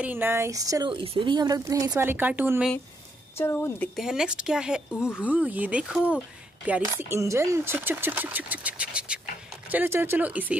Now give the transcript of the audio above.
Very nice. चलो इसे भी हम रखते हैं इस वाले कार्टून में। चलो देखते हैं नेक्स्ट क्या है। ऊहू, ये देखो प्यारी सी इंजन। छुक छुक छुक छुक छुक छुक छुक छुक। चलो चलो चलो इसे।